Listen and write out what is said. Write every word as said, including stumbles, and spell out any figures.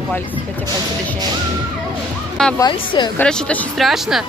Вальс, хотя пойти точнее. А, вальсы? Короче, это очень страшно.